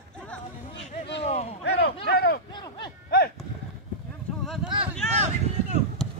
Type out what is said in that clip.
Negro, negro.